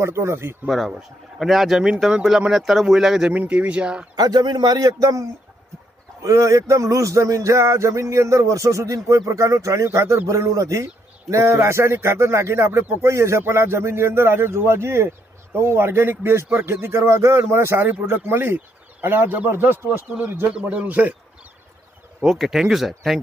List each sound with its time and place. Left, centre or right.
0.0 s a man's voice: right
0.7 s speech: centre
3.3 s speech: centre
4.1 s a man's voice: right
6.2 s a sound: right
9.9 s a man's voice: right
13.0 s a sound: right
13.4 s a man's voice: right
22.2 s speech: centre